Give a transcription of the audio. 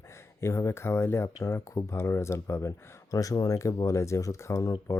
এভাবে খাওয়াইলে আপনারা খুব ভালো রেজাল্ট পাবেন। অনেক সময় অনেকে বলে যে ওষুধ খাওয়ানোর পর।